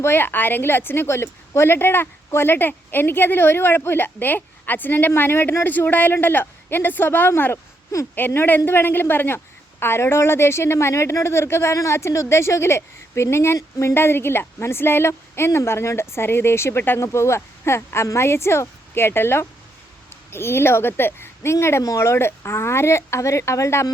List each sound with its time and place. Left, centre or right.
0.0 s a woman's voice: left
13.6 s speech: left
13.9 s a woman's voice: left